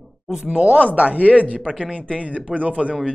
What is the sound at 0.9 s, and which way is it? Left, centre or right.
Speech, right.